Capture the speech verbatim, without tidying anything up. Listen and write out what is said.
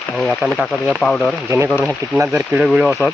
आणि आता मी टाकतो त्याच्या पावडर, जेणेकरून ह्या किटणात जर किडे बिडे असत.